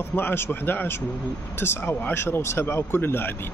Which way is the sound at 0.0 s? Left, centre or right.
Left.